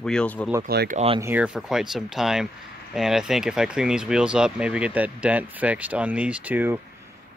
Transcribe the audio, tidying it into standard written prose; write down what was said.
Wheels would look like on here for quite some time. And I think if I clean these wheels up, maybe get that dent fixed on these two,